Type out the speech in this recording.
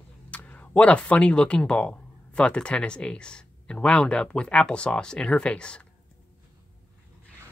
What a funny-looking ball, thought the tennis ace, and wound up with applesauce in her face.